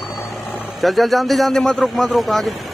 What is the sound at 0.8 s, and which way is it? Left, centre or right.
A man's voice, centre.